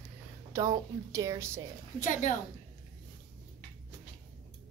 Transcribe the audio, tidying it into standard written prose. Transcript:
Don't you dare say it. Shut down.